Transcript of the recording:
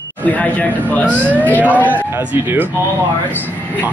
We hijacked a bus. Yeah, as you do. All ours.